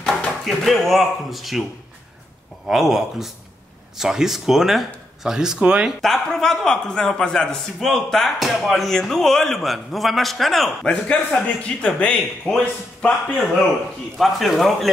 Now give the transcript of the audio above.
Quebrei o óculos, tio. Ó, o óculos só riscou, né? Só riscou, hein? Tá aprovado o óculos, né, rapaziada? Se voltar aqui a bolinha no olho, mano, não vai machucar, não. Mas eu quero saber aqui também com esse papelão aqui. Papelão, ele